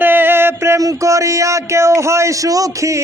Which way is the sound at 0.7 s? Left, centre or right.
Right.